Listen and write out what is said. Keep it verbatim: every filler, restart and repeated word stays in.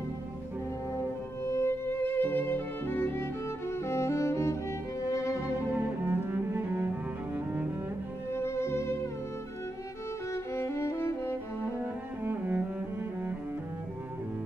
(no speech)